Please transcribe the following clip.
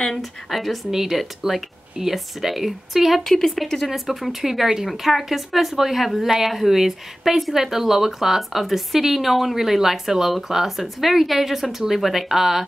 And I just need it, like, yesterday. So you have two perspectives in this book from two very different characters. First of all, you have Laia, who is basically at the lower class of the city. No one really likes the lower class, so it's very dangerous for them to live where they are.